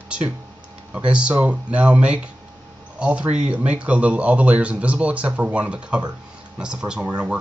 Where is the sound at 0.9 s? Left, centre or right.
Centre.